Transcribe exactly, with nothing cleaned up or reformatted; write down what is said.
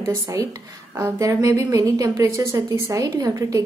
The site. Uh, there may be many temperatures at the site. You have to take